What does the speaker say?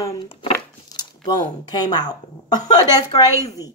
Boom, came out. That's crazy.